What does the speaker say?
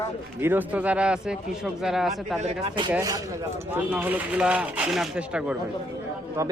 গৃহস্থ যারা আছে, কৃষক যারা আছে, তাদের কাছ থেকে শুকনো হলুদগুলা কেনার চেষ্টা করবেন। তবে।